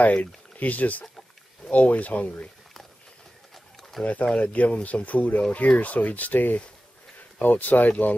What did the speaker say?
He's just always hungry. And I thought I'd give him some food out here so he'd stay outside longer.